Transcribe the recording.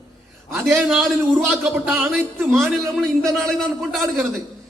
அதே நாளில் உருவாக்கப்பட்ட அனைத்து மாநிலங்களும் இந்த நாளை தான் கொண்டாடுகிறது.